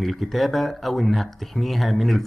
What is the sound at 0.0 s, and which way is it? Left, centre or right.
Speech, centre.